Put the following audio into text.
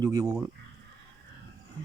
Jugi wall.